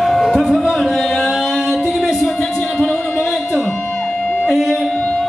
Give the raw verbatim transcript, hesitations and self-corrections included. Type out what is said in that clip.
Per favore, eh, ditemi su attenzione per un momento. Eh,